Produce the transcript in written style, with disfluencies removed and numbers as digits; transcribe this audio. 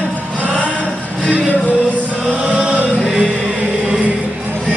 My beautiful Sunday.